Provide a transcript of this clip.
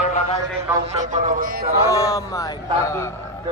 लगाए गए काउंटर पर अवश्य करा लें। Oh my God.